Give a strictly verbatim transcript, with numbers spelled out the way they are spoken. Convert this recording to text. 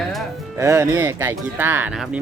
เออ นี่ไก่กีตาร์นะครับนี่